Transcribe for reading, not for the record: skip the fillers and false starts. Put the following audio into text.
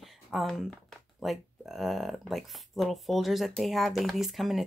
Like little folders that they have. These come in a